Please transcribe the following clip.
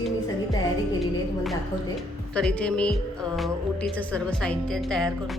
मी सगळी तयारी केलेली आहे, तुम्हाला दाखवते. तर इथे मी ओटीचं सर्व साहित्य तयार करून.